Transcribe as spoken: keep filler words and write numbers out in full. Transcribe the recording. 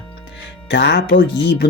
Та погибнут.